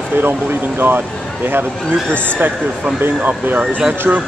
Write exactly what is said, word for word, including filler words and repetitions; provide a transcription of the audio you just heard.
They don't believe in God. They have a new perspective from being up there. Is that true?